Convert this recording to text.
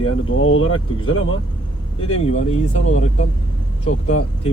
Yani doğa olarak da güzel ama dediğim gibi hani insan olaraktan çok da temiz.